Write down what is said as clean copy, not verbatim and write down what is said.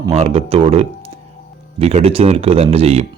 മാർഗത്തോട് വിഘടിച്ചു നിൽക്കുക തന്നെ ചെയ്യും.